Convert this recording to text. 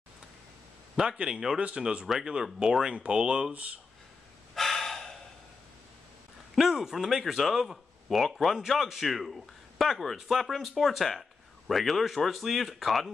Not getting noticed in those regular boring polos. New from the makers of Walk Run Jog Shoe, backwards flap rim sports hat, regular short-sleeved cotton.